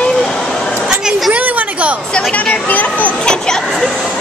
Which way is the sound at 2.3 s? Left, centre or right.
Left.